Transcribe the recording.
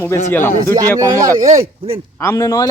বেশি এলাম 2 টাকা কম। এই শুনেন, আমনে নয়।